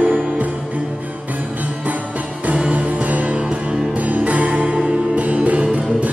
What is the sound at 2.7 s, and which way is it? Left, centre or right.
Music, right.